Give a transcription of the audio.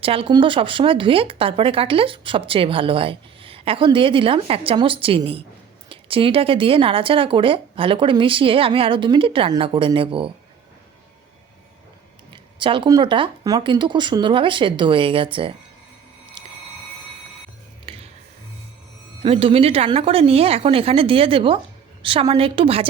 চাল কুমড়ো সবসময় ধুয়ে তারপরে কাটলে সবচেয়ে ভালো হয়। এখন দিয়ে দিলাম 1 চামচ চিনি। চিনিটাকে দিয়ে নাড়াচাড়া করে ভালো করে মিশিয়ে আমি আরও 2 মিনিট রান্না করে নেব। চাল কুমড়োটা আমার কিন্তু খুব সুন্দরভাবে সেদ্ধ হয়ে গেছে। আমি 2 মিনিট রান্না করে নিয়ে এখন এখানে দিয়ে দেব সামান্য একটু ভাজা।